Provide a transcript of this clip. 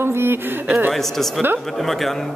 Irgendwie. Ich weiß, das wird immer gern.